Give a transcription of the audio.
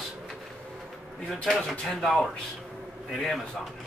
These antennas are $10 at Amazon.